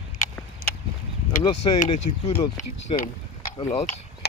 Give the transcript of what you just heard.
I'm not saying that you could not teach them a lot.